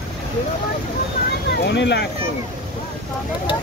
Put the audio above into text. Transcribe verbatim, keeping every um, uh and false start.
पौने लाख।